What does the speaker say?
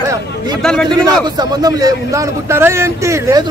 ఈ నాకు సంబంధం ఉందా అనుకుంటారా ఏంటి? లేదు.